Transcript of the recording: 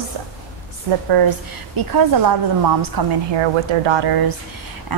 Slippers, because a lot of the moms come in here with their daughters.